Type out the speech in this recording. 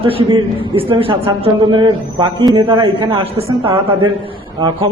শিবির, ইসলামী ছাত্র আন্দোলনের বাকি নেতারা এখানে আসতেছেন, তারা তাদের।